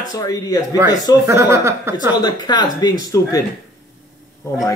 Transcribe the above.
Are idiots because so far it's all the cats being stupid. Oh my.